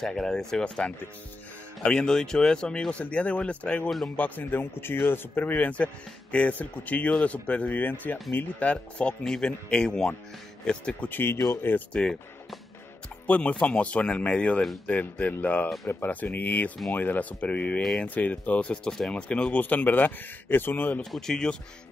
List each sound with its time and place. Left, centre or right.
0.0 s speech: centre
4.2 s speech: left; by 11.0 s centre
11.0 s speech: left
11.9 s speech: centre; by 21.0 s left
21.0 s speech: centre